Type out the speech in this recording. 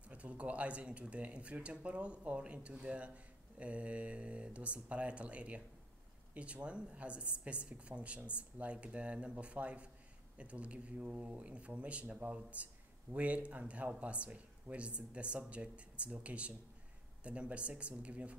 It will go either into the inferotemporal or into the dorsal parietal area. Each one has its specific functions, like the number 5, it will give you information about where and how pathway, where is the subject, its location. The number 6 will give you